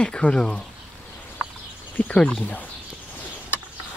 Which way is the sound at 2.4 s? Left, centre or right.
Left.